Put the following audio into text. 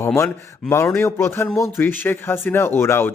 রহমান, মাননীয় প্রধানমন্ত্রী শেখ হাসিনা ও রাও।